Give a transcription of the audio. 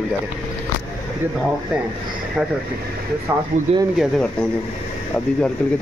जाके। फिर ये धौंकते हैं ऐसे करके, फिर सांस फूलती है इनकी, ऐसे करते हैं। देखो अभी भी हल्के हल्के।